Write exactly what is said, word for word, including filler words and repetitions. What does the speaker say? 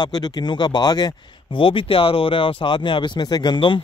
आपका जो किन्नू का बाग है वो भी तैयार हो रहा है और साथ में आप इसमें से गंदम।